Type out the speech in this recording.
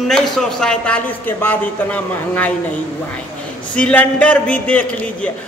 1947 के बाद इतना महंगाई नहीं हुआ है। सिलेंडर भी देख लीजिए।